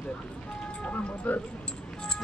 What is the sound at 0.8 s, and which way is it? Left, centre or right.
Speech, left.